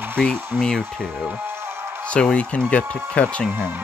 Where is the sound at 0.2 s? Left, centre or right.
Centre.